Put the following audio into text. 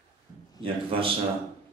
Jak wasza.